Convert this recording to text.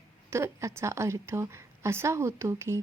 तर याचा अर्थ असा होतो की.